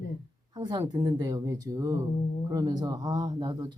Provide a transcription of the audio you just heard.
항상 듣는데요, 매주. 오. 그러면서 아, 나도.